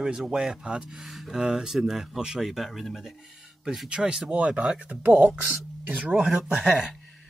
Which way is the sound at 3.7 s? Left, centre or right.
Centre.